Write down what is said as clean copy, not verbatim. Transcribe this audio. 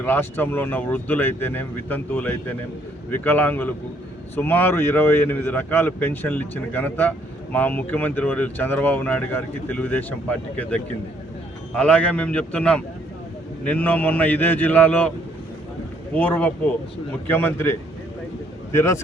రాష్ట్రంలో ఉన్న వృద్ధులైతేనేం, వితంతువులైతేనేం, వికలాంగులకు సుమారు 28 రకాల పెన్షన్లు ఇచ్చిన ఘనత మా ముఖ్యమంత్రి వర్యులు చంద్రబాబు నాయుడు గారికి, తెలుగుదేశం పార్టీకే దక్కింది. అలాగే మేము చెప్తున్నాం, నిన్న మొన్న ఇదే జిల్లాలో పూర్వపు ముఖ్యమంత్రి.